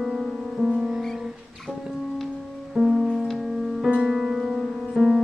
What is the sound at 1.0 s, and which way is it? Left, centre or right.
Music, centre.